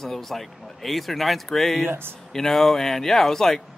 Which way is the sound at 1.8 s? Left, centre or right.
Right.